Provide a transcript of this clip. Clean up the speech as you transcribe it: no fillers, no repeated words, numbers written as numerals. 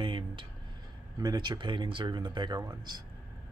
Miniature paintings or even the bigger ones.